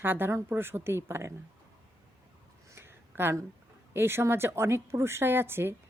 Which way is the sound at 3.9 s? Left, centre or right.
Right.